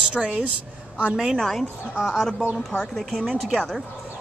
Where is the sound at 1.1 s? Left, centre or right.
Centre.